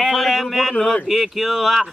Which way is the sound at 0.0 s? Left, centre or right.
Centre.